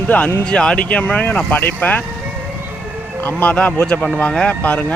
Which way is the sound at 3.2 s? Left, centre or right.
Left.